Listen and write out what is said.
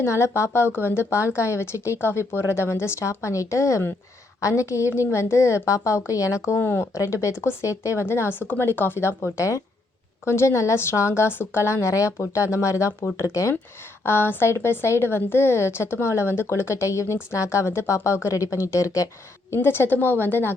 அதனால் பாப்பாவுக்கு வந்து பால் காய வச்சு டீ காஃபி போடுறத வந்து ஸ்டாப் பண்ணிவிட்டு அன்றைக்கி ஈவினிங் வந்து பாப்பாவுக்கும் எனக்கும் ரெண்டு பேர்த்துக்கும் சேர்த்தே வந்து நான் சுக்குமல்லி காஃபி தான் போட்டேன். கொஞ்சம் நல்லா ஸ்ட்ராங்காக சுக்கெல்லாம் நிறையா போட்டு அந்த மாதிரி தான் போட்டிருக்கேன். Side by side வந்து சத்து மாவில் வந்து கொழுக்கட்டை ஈவினிங் ஸ்நாக்காக வந்து பாப்பாவுக்கு ரெடி பண்ணிகிட்டு இருக்கேன். இந்த சத்து மாவு வந்து நான்